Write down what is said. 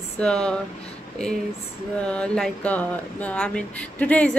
Is like I mean, today is